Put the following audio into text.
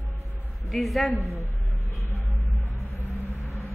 Des animaux.